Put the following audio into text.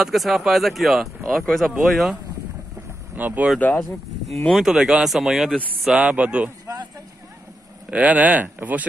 Com esse rapaz aqui, ó. Ó, coisa boa aí, ó. Uma abordagem muito legal nessa manhã de sábado. É, né? Eu vou chegar.